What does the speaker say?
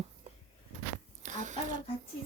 아빠랑 같이.